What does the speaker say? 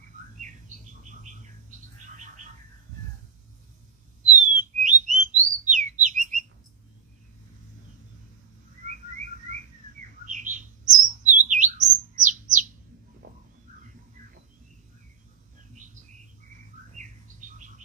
(no speech)